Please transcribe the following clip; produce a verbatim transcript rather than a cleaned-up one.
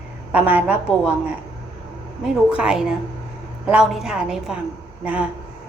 ประมาณว่าปวงอะ ไม่รู้ใครนะ เล่านิทานให้ฟังนะคะ